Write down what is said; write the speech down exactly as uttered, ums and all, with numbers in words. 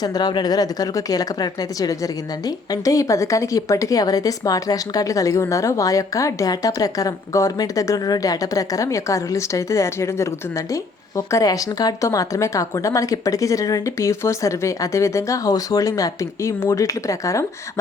చంద్రబాబు నాయుడు గారు అధికారులకు కీలక ప్రకటన అయితే చేయడం జరిగిందండి. అంటే ఈ పథకానికి ఇప్పటికే ఎవరైతే స్మార్ట్ రేషన్ కార్డులు కలిగి ఉన్నారో వారి యొక్క డేటా ప్రకారం, గవర్నమెంట్ దగ్గర ఉన్న డేటా ప్రకారం ఈ యొక్క అర్హుల లిస్ట్ అయితే తయారు చేయడం జరుగుతుందండి. ఒక్క రేషన్ కార్డుతో మాత్రమే కాకుండా మనకి ఇప్పటికే జరిగినటువంటి P four survey, అదేవిధంగా house holding mapping, ఈ మూడిట్ల ప్రకారం.